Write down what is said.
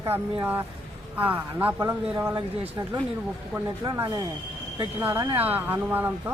నా పొలం వేరే వాళ్ళకి చేసినట్లు నేను ఒప్పుకున్నట్లు నన్ను పెట్టినాడని అనుమానంతో.